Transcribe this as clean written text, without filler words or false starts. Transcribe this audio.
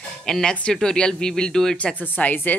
In next tutorial, we will do its exercises.